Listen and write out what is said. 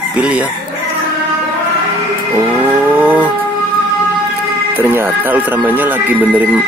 Mobil ya. Oh, ternyata Ultramannya lagi benerin.